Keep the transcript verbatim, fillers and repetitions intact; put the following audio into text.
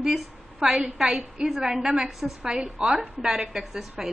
This file type is random access file or direct access file.